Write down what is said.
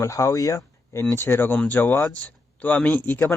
হাউইয়া, এর নিচে রকম জওয়াজ। তো আমি ইকামা।